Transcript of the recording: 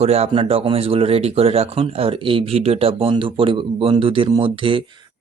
করে আপনার ডকুমেন্টসগুলো রেডি করে রাখুন। আর এই ভিডিওটা বন্ধুদের মধ্যে।